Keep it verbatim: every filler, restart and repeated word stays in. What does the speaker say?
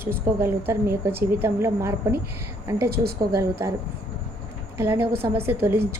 చూసుకోగలుగుతారు. మీ యొక్క జీవితంలో మార్పుని అంటే చూసుకోగలుగుతారు. అలానే ఒక సమస్య తొలగించు.